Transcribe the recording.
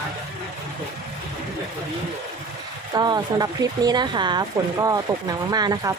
ก็สำหรับคลิปนี้นะคะ ฝนก็ตกหนักมากๆนะคะ